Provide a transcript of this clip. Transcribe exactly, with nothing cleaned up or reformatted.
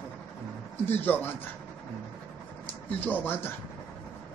Ndị ji Ọgbanta, iji Ọgbanta.